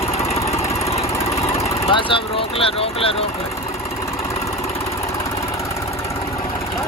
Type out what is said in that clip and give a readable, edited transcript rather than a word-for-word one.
बस अब रोक ले रोक ले रोक ले।